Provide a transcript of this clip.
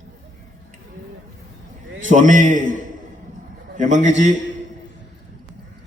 स्वामी हेमंगीजी.